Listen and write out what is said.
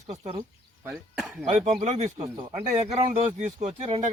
తీసుకొస్తారు? 10 పంపులకు తీసుకొస్తావు. అంటే ఎకరం డోస్ తీసుకొచ్చి 2.